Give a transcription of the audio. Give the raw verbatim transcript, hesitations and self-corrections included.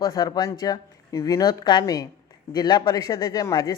उपसरपंच विनोद कामे, जिल्हा परिषदेचे माजी.